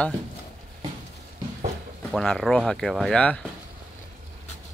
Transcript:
Con la roja que va allá.